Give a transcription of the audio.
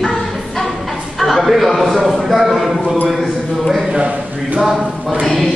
Gabriella, la possiamo ospitare, non è pure domenica, sempre domenica, più in là, ma che